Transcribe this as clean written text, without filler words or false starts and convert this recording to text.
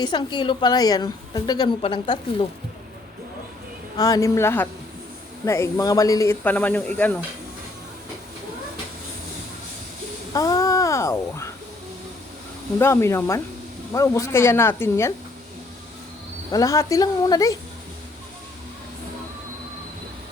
1 kilo pala yan. Dagdagan mo pa ng tatlo. Anim lahat. Na egg. Mga maliliit pa naman yung egg ano. Aw. Ang dami naman. Maubos kaya natin yan? Kalahati lang muna, de.